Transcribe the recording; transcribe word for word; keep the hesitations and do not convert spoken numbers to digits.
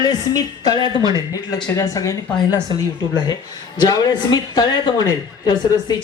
ज्यावेळेस मी तळ्यात म्हणेल, नीट लक्ष द्या, सगळ्यांनी पाहिलं असेल युट्यूबला हे, ज्यावेळेस मी तळ्यात म्हणेल त्या रस्ते.